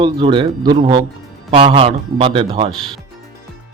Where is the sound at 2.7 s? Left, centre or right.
Centre.